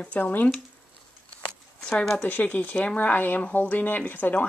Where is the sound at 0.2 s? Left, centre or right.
Left.